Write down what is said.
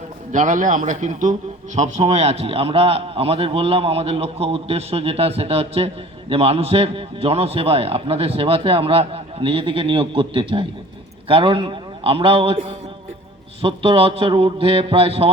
জানালে আমরা কিন্তু সবসময় আছি। আমরা আমাদের বললাম, আমাদের লক্ষ্য উদ্দেশ্য যেটা, সেটা হচ্ছে যে মানুষের জনসেবায়, আপনাদের সেবাতে আমরা নিজেদেরকে নিয়োগ করতে চাই। কারণ আমরাও 70 বছর ঊর্ধ্বে প্রায় সবাই।